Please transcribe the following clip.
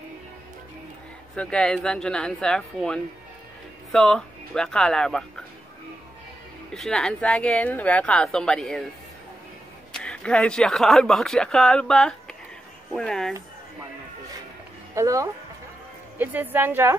So guys, Zandra not answer her phone. So we'll call her back. If she not answer again, we'll call somebody else. Guys, she a call back, she a call back. Hold on. Hello? Is this Zandra?